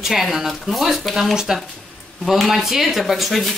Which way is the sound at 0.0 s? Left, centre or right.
Centre.